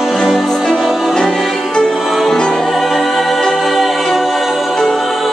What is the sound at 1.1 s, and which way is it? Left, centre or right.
Music, centre.